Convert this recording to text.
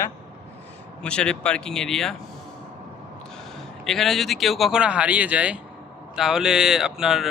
Msheireb parking area. এখানে যদি কেউ কখনো হারিয়ে যায় তাহলে আপনার